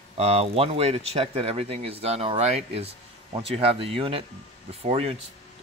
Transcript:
One way to check that everything is done all right is once you have the unit, before you